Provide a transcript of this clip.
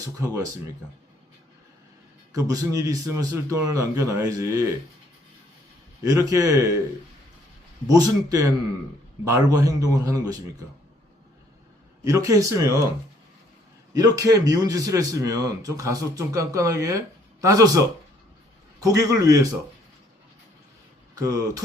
약속하고 왔습니까? 그 무슨 일이 있으면 쓸 돈을 남겨놔야지. 이렇게 모순된 말과 행동을 하는 것입니까? 이렇게 했으면, 이렇게 미운 짓을 했으면 좀 가서 좀 깐깐하게 따져서 고객을 위해서 그.